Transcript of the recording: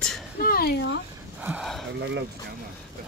လှရော။ လောက်လောက်လောက်ကြမှာ။